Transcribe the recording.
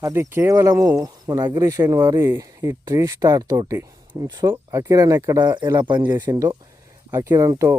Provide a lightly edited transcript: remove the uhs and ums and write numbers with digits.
అది కేవలము మన అగ్రిషైన్ వారి ఈ ట్రీ స్టార్ తోటి. సో అకిరాన్ ఎక్కడ ఎలా పనిచేసిందో అకిరాన్తో